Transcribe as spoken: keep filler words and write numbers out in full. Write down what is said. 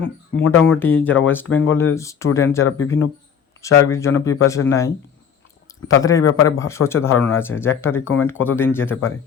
মোটামুটি যারা ওয়েস্ট বেঙ্গলের স্টুডেন্ট, যারা বিভিন্ন চাকরির জন্য প্রিপারেশন নেয়, তাদের এই ব্যাপারে স্বচ্ছ ধারণা আছে যে একটা রিক্রুটমেন্ট কতদিন যেতে পারে।